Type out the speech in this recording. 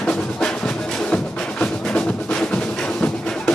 (no speech)